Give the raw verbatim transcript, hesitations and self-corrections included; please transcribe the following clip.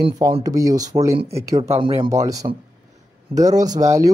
Found to be useful in acute pulmonary embolism. There was value.